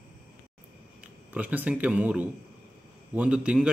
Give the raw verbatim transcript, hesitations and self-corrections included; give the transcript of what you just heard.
ಪ್ರಶ್ನೆ ಸಂಖ್ಯೆ ಮೂರು, ಒಂದು ತಿಂಗಳ.